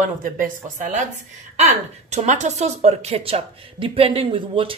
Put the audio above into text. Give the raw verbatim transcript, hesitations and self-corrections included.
One of the best for salads, and tomato sauce or ketchup, depending with what.